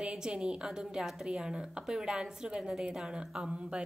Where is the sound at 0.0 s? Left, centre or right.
Centre.